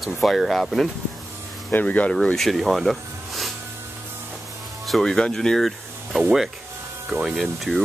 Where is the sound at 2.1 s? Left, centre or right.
Centre.